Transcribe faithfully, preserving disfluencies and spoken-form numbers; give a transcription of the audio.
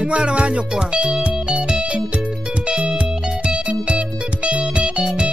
Mwarĩ wa nyũkwa.